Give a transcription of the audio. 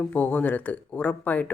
പോകുന്നിടത്ത് ഉറപ്പായിട്ടും.